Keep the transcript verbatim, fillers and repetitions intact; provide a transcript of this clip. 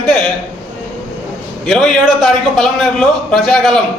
అంటే ఇరవై ఏడో తారీఖు పలమనేరులో ప్రజాగళం.